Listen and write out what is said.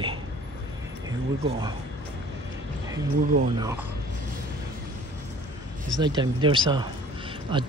Here we go. Here we go now. It's nighttime. There's a